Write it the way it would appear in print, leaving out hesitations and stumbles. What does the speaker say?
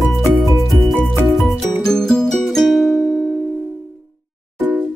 (no speech)